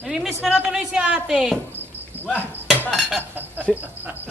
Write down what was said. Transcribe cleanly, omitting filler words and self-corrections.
Namimiss ko na tuloy si ate.